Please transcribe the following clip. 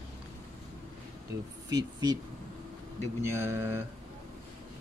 Dia fit dia punya.